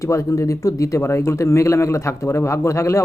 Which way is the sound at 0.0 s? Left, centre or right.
Left.